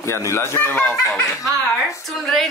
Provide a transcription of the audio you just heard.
Ja, nu laat je me helemaal vallen. Maar toen reden